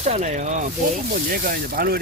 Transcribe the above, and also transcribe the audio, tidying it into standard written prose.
잖아요. 네. 뽑으면 얘가 이제 마늘이.